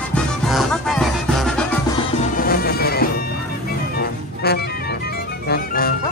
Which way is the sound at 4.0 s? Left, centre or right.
Left.